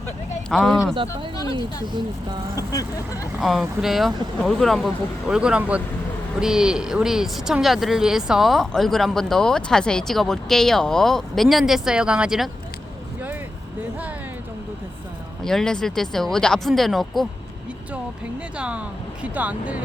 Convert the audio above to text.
아, 저희보다 빨리 죽으니까. 그래요? 얼굴 한번 우리 시청자들을 위해서 얼굴 한번 더 자세히 찍어 볼게요. 몇 년 됐어요, 강아지는? 14살 정도 됐어요. 14살 됐어요. 어디 아픈 데는 없고? 있죠. 백내장 귀도 안 들려.